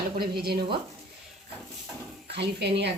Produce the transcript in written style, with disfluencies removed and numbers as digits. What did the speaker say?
ভালো করে ভেজে নেবো। খালি প্যানে।